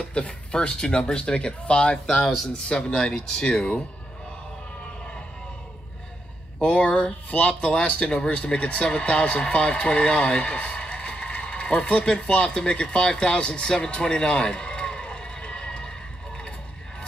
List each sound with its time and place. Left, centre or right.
0.1 s speech: left
2.2 s speech: centre
2.5 s speech: left
6.6 s speech: left
7.6 s speech: left
13.7 s a sound: left